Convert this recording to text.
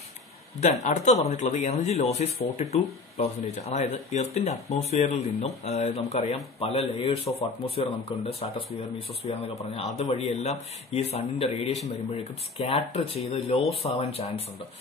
Then അടുത്ത പറഞ്ഞിട്ടുള്ളത് energy loss is 42%. അതായത് എർത്തിന്റെ അറ്റ്മോസ്ഫിയറിൽ നിന്നും, അതായത് നമുക്കറിയാം പല layers of atmosphere നമുക്കുണ്ട്, സ്ട്രാറ്റോസ്ഫിയർ, മീസോസ്ഫിയർ എന്നൊക്കെ പറഞ്ഞാൽ അതുവഴിയെല്ലാം ഈ സണ്ണിന്റെ റേഡിയേഷൻ വരുമ്പോഴേക്കും സ്കാറ്റർ ചെയ്ത് ലോസ് ആവാൻ ചാൻസ് ഉണ്ട്.